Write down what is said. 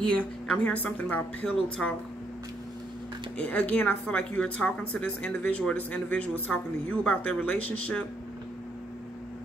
Yeah, I'm hearing something about pillow talk. Again, I feel like you are talking to this individual or this individual is talking to you about their relationship.